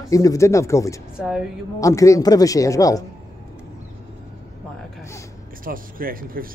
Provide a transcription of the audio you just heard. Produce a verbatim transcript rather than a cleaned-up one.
Even if I didn't have COVID. So you're more I'm creating privacy as well. Right, okay. It's classed as creating privacy.